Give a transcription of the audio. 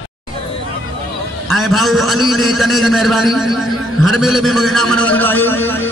ऐं भाऊ अली ने चने जी महिरबानी, हर मेले में मूंखे इनाम नवाज़ींदो आहे।